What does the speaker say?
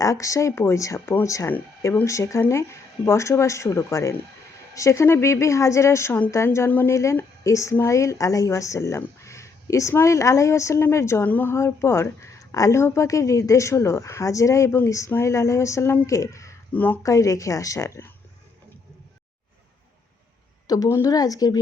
আকসায় পৌঁছান এবং সেখানে বসবাস শুরু করেন। সেখানে বিবি হাজেরার সন্তান জন্ম নিলেন ইসমাইল আলাইহিসসালাম। ইসমাইল আলাইহিসসালামের জন্ম হওয়ার পর আল্লাহ পাকের নির্দেশ হলো হাজেরা এবং ইসমাইল আলাইহিসসালামকে মক্কায় রেখে আসার। তো বন্ধুরা, আজকের